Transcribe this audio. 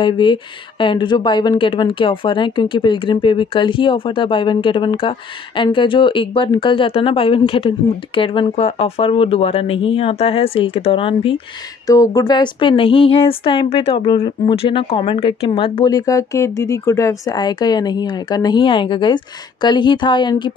Way and जो by one get one के offer हैं, क्योंकि पिलग्रिम पे भी कल ही ऑफ़र था by one get one का। एंड का जो एक बार निकल जाता है ना by one get one का ऑफ़र, वो दोबारा नहीं आता है सेल के दौरान भी। तो गुड वाइब्स पे नहीं है इस टाइम पे, तो आप लोग मुझे ना कमेंट करके मत बोलेगा कि दीदी गुड वाइब्स से आएगा या नहीं आएगा। नहीं आएगा गाइस, कल ही था, यानी कि।